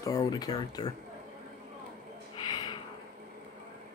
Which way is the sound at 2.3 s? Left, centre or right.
Centre.